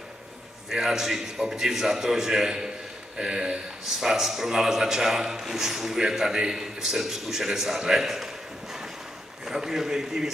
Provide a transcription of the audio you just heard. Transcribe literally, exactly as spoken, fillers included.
Vyjádřit obdiv za to, že Svaz Pronalazača už funguje tady v Srbsku šedesát let. Raduje me i divim.